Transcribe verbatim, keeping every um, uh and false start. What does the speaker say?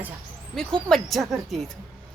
मी खूप मज्जा करते इथं.